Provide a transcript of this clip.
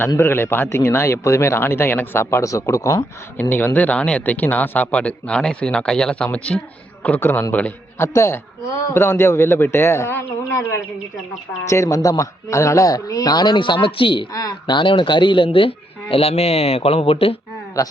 நண்பர்களை பார்த்தீங்கன்னா எப்போதுமே ராணி தான் எனக்கு சாப்பாடு கொடுக்கும். இன்றைக்கி வந்து ராணி அத்தைக்கு நான் சாப்பாடு நானே நான் கையால் சமைச்சு கொடுக்குறேன் நண்பர்களே. அத்தை இப்போ தான் வந்தியா வெளில போயிட்டு? வேலை செஞ்சுட்டு வந்தப்பா. சரி மந்தாம்மா, அதனால நானே இன்னைக்கு சமைச்சு நானே உனக்கு கறியிலேருந்து எல்லாமே குழம்பு போட்டு.